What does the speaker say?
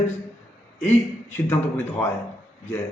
এই সিদ্ধান্ত উপনীত হয় যে।